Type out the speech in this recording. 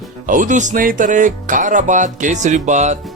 ಹೌದು ಸ್ನೇಹಿತರೆ, ಖಾರ ಬಾತ್, ಕೇಸರಿ ಬಾತ್.